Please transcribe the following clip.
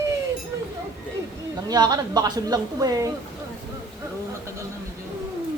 Nangya ka, nagbakasyon lang to eh. Pero matagal na medyo.